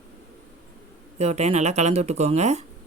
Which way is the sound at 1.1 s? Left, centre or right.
Right.